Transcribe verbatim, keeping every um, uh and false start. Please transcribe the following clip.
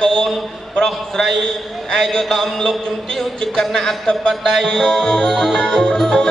កូនប្រុសស្រីឯកឧត្តមលោកជំទាវជាគណៈអធិបតី។